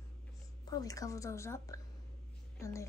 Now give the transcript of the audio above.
Probably cover those up. And they